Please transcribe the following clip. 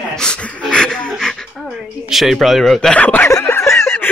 Shay probably wrote that one.